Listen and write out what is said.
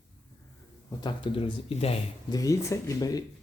Отак то, друзі, ідеї. Дивіться і.